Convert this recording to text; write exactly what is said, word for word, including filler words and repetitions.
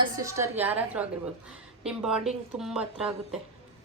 Sister ಯಾರಾದರೂ ಆಗಿರ್ಬೋದು, ನಿಮ್ಮ ಬಾಂಡಿಂಗ್ ತುಂಬ ಹತ್ರ ಆಗುತ್ತೆ.